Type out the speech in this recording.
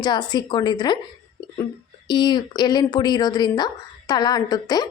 ಜಾಸ್ತಿ ಇಕ್ಕೊಂಡಿದ್ರೆ ಈ ಎಳ್ಳಿನ ಪುಡಿ ಇರೋದ್ರಿಂದ ತಳ ಅಂಟುತ್ತೆ.